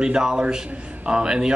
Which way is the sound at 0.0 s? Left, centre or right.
Centre.